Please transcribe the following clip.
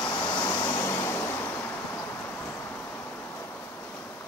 (no speech)